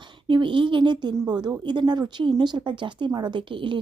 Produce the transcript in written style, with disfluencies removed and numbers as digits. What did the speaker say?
ನೀವು ಹೀಗೇನೆ ತಿನ್ಬೋದು. ಇದನ್ನು ರುಚಿ ಇನ್ನೂ ಸ್ವಲ್ಪ ಜಾಸ್ತಿ ಮಾಡೋದಕ್ಕೆ ಇಲ್ಲಿ.